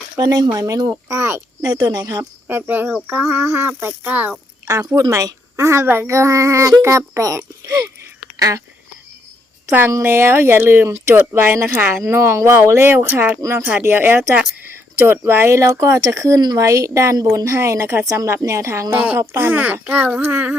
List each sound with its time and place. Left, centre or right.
0.2 s speech: right
0.5 s speech: right
1.6 s speech: right
2.5 s speech: right
3.4 s speech: right
3.7 s speech: right
4.6 s a woman's voice: right
10.0 s speech: right
18.0 s speech: right
18.4 s speech: right
18.9 s speech: right
19.3 s speech: right
19.9 s speech: right